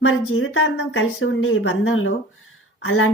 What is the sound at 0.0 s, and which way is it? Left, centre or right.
Speech, left.